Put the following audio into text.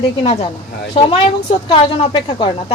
কিনা জানো। হ্যাঁ, সময় এবং স্রোত কারোর জন্য অপেক্ষা করে না।